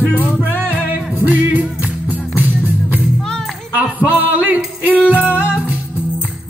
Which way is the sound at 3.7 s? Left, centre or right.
Right.